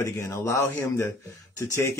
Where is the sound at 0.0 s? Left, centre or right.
Left.